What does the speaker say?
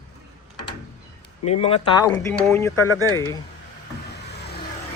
May mga taong demonyo talaga eh.